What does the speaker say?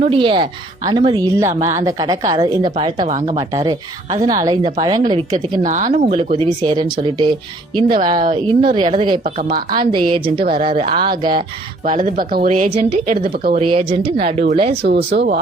என்னுடைய அனுமதி இல்லாமல் அந்த கடைக்காரர் இந்த பழத்தை வாங்க மாட்டார். அதனால இந்த பழங்களை விற்கிறதுக்கு நானும் உங்களுக்கு உதவி செய்கிறேன்னு சொல்லிட்டு இந்த இன்னொரு இடது கை பக்கமாக அந்த ஏஜென்ட் வராரு. ஆக வலது பக்கம் ஒரு ஏஜென்ட், இடது பக்கம் ஒரு ஏஜென்ட், நடுவில் சூசோ.